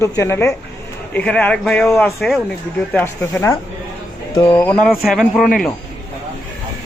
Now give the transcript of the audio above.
চ্যানেলে। এখানে আরেক ভাইয়াও আছে, উনি ভিডিওতে আসতেছে না। তো ওনারা 7 প্রো নিল।